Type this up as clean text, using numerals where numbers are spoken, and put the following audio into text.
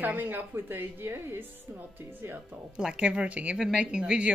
Coming up with the idea is not easy at all. Like everything, even making video.